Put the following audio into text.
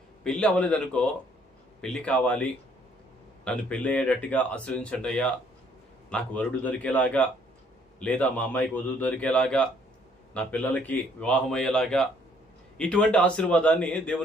పెళ్ళి అవ్వలేదనుకో, పెళ్ళి కావాలి, నన్ను పెళ్ళి అయ్యేటట్టుగా ఆశీర్వదించండి అయ్యా, నాకు వరుడు దొరికేలాగా, లేదా మా అమ్మాయికి వధువు దొరికేలాగా, నా పిల్లలకి వివాహం అయ్యేలాగా, ఇటువంటి ఆశీర్వాదాన్ని దేవుని.